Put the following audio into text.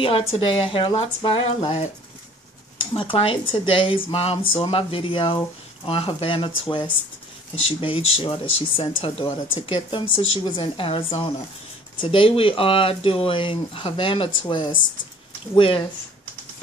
We are today at Hairlocs by Arlette. My client today's mom saw my video on Havana Twist, and she made sure that she sent her daughter to get them since she was in Arizona. Today we are doing Havana Twist with